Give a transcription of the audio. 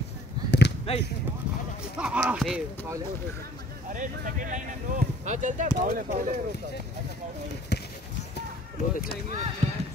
नहीं। ए फाउल है। अरे सेकंड लाइन है ब्रो। हाँ चलता है, फाउल है, फाउल है। बहुत अच्छा।